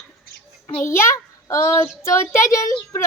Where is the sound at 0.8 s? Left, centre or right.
Left.